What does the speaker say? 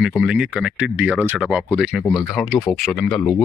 को मिलेंगे। Connected DRL setup आपको देखने को मिलता है और जो फॉक्सवैगन का लोगो।